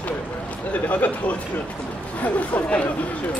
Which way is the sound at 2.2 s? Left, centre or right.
Left.